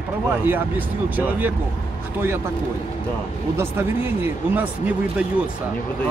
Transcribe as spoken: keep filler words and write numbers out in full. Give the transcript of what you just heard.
Права и объяснил человеку, кто я такой. Да. Удостоверение у нас не выдается. Не выдается.